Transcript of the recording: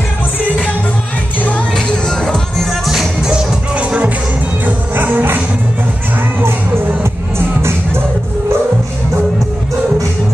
Go, girl.